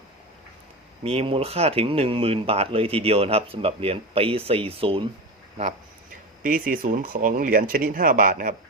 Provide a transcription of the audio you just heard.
มีมูลค่าถึง 10,000 บาทเลยทีเดียวนะครับสำหรับเหรียญปี 40 นะครับ ปี 40 ของเหรียญชนิด 5 บาทนะครับ